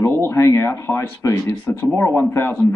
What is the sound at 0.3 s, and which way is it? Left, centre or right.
Speech, left.